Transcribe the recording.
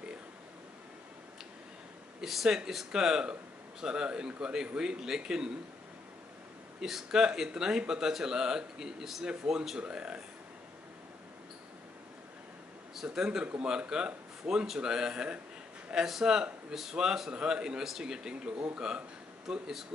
गया। इससे इसका सारा इंक्वायरी हुई, लेकिन इसका इतना ही पता चला कि इसने फ़ोन चुराया है, सत्येंद्र कुमार का फ़ोन चुराया है, ऐसा विश्वास रहा इन्वेस्टिगेटिंग लोगों का। तो इसको।